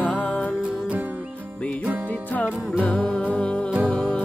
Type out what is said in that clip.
น ไม่ยุติธรรมเลย